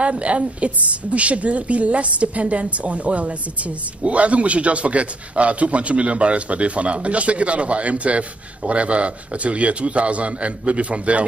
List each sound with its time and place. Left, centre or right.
0.0 s a woman's voice: right